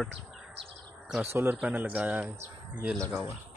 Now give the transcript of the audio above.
का solar panel लगाया है, ये लगा हुआ।